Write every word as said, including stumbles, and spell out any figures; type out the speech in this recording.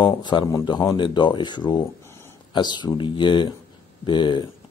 فرماندهان داعش رو از سوریه به.